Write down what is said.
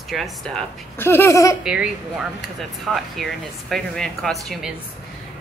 Dressed up. He's very warm because it's hot here and his Spider-Man costume is